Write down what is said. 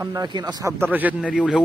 كاين أصحاب الدراجات النارية والهواء.